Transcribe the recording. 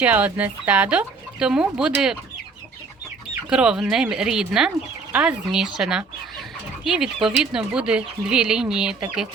Ще одне стадо, тому буде кров не рідна, а змішана. І, відповідно, буде дві лінії таких.